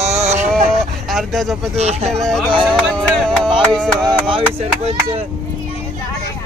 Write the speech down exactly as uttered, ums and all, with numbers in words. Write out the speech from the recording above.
अर्ध्या झोपेत उठलेलं आहे. बावीस बावीस सरपंच.